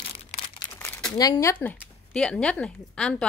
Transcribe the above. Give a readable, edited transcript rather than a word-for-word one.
Nhanh nhất này, tiện nhất này, an toàn.